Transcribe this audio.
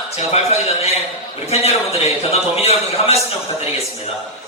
제가 발표하기 전에 우리 팬 여러분들의 변화 도민 여러분들께 한 말씀 좀 부탁드리겠습니다.